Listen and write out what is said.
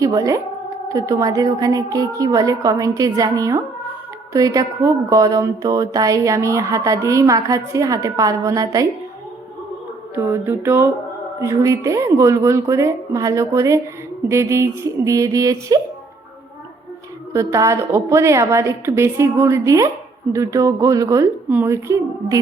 বলে। তো তোমাদের ওখানে কে কী বলে কমেন্টে জানিও। তো এটা খুব গরম, তো তাই আমি হাতা দিয়েই মাখাচ্ছি, হাতে পারবো না তাই। তো দুটো ঝুড়িতে গোল গোল করে ভালো করে দিয়ে দিয়েছি। তো তার ওপরে আবার একটু বেশি গুড় দিয়ে দুটো গোল গোল মুরকি।